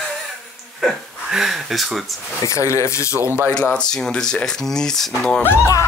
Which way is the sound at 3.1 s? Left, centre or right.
Right.